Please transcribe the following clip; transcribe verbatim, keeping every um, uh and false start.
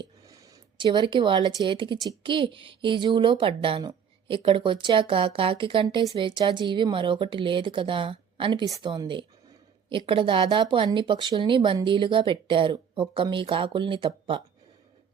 చివరికి వాళ్ళ చేతికి చిక్కి ఈ జూలో పడ్డాను. ఇక్కడికొచ్చాక కాకి కంటే స్వేచ్ఛాజీవి మరొకటి లేదు కదా అనిపిస్తోంది. ఇక్కడ దాదాపు అన్ని పక్షుల్ని బందీలుగా పెట్టారు. ఒక్క మీ కాకుల్ని తప్ప.